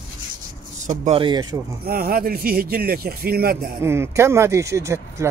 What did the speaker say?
الصبارية شوفها. هذا اللي فيه الجل يا شيخ، فيه المادة هذا. كم هذه اجت؟